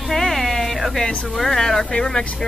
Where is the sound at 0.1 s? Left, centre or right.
Centre.